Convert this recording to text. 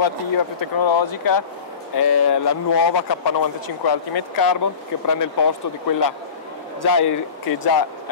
Innovativa, più tecnologica, è la nuova K95 Ultimate Carbon, che prende il posto di quella che già